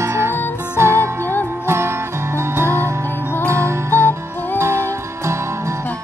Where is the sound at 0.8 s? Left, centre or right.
Right.